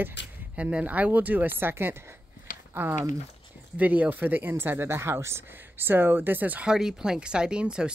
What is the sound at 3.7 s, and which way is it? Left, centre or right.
Speech, right.